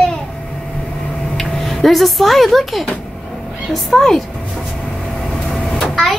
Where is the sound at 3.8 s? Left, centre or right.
Centre.